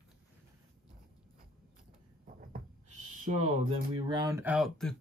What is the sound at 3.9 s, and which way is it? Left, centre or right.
Speech, centre.